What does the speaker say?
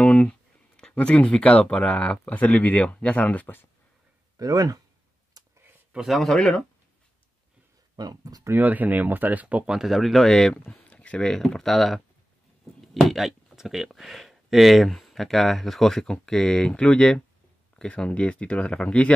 Un significado para hacerle el video, ya sabrán después. Pero bueno, procedamos a abrirlo, ¿no? Bueno, pues primero déjenme mostrarles un poco antes de abrirlo. Aquí se ve la portada. Y ay, se me cayó. Acá los juegos que incluye, que son 10 títulos de la franquicia.